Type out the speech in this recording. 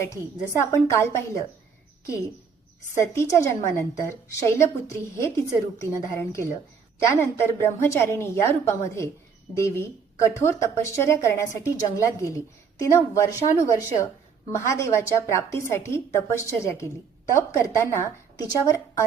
जसं आपण काल पाहिलं की सतीच्या जन्मानंतर शैलपुत्री हे तिचं रूप तिनं धारण केलं. त्यानंतर ब्रह्मचारिणी या रूपामध्ये देवी कठोर तपश्चर्या करण्यासाठी जंगलात गेली. तिनं वर्षानुवर्ष महादेवाच्या प्राप्तीसाठी तपश्चर्या केली. तप करताना तिच्यावर